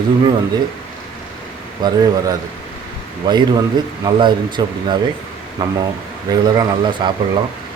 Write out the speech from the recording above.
எதுவுமே வந்து வரவே வராது. வயிறு வந்து நல்லா இருந்துச்சு அப்படின்னாவே நம்ம ரெகுலராக நல்லா சாப்பிட்லாம்.